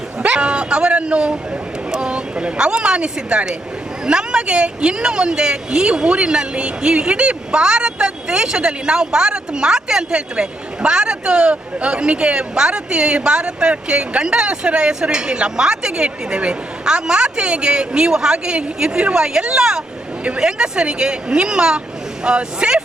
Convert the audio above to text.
ಅವರನ್ನು ಅವಮಾನಿಸಿದ್ದಾರೆ. ನಮಗೆ ಇನ್ನು ಮುಂದೆ ಈ ಊರಿನಲ್ಲಿ, ಈ ಇಡೀ ಭಾರತ ದೇಶದಲ್ಲಿ, ನಾವು ಭಾರತ್ ಮಾತೆ ಅಂತ ಹೇಳ್ತೇವೆ. ಭಾರತಕ್ಕೆ ಗಂಡಸರ ಹೆಸರು ಇಡಲಿಲ್ಲ, ಮಾತೆಗೆ ಇಟ್ಟಿದ್ದೇವೆ. ಆ ಮಾತೆಗೆ ನೀವು ಹಾಗೆ ಇರುವ ಎಲ್ಲ ಹೆಂಗಸರಿಗೆ ನಿಮ್ಮ ಸೇಫ್.